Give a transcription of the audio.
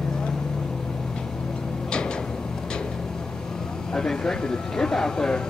I've been corrected. It's Kip out there.